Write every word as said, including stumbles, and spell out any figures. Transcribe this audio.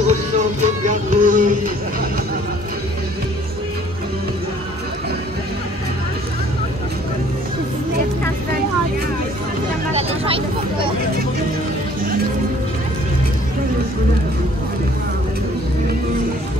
Jetzt kannst du.